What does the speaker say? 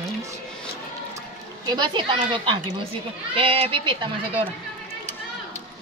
Kè Basit ta' maksud, Kè Basit, Kè Pipit ta' maksud ora.